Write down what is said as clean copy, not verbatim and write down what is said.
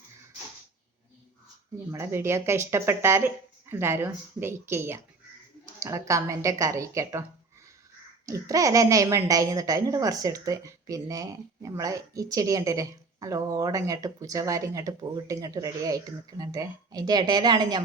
നമ്മളെ വീഡിയോ ഒക്കെ ഇഷ്ടപ്പെട്ടാൽ എല്ലാവരും ലൈക്ക് ചെയ്യുക, നിങ്ങളെ കമൻറ്റൊക്കെ അറിയിക്കട്ടോ. ഇത്ര ഇല തന്നെ അതിന്മേൽ ഉണ്ടായിരുന്നു കേട്ടോ, അതിനോട് കുറച്ചെടുത്ത്. പിന്നെ നമ്മളെ ഈ ചെടി കണ്ടില്ലേ, നല്ലോണം ഇങ്ങോട്ട് പൂച്ചവാരി ഇങ്ങോട്ട് പൂവിട്ട് ഇങ്ങോട്ട് റെഡിയായിട്ട് നിൽക്കണുണ്ട്. അതിന്റെ ഇടയിലാണ്.